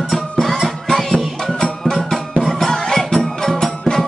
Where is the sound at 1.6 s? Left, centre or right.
Centre.